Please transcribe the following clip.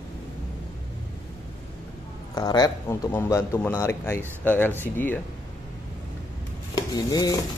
Karet untuk membantu menarik LCD ya. Ini.